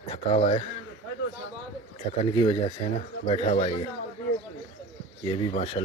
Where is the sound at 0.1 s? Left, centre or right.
Left.